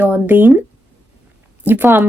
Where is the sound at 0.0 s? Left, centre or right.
Right.